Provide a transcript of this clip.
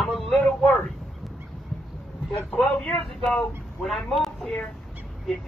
I'm a little worried. Because 12 years ago, when I moved here, it